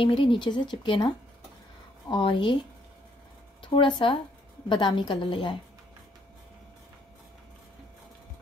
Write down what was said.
मेरी नीचे से चिपके ना और ये थोड़ा सा बादामी कलर ले आए।